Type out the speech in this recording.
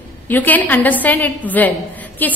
You can understand it well कि।